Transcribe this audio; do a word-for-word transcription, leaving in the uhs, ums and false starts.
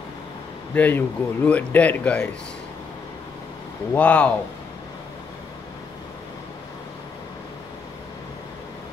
There you go. Look at that, guys. Wow.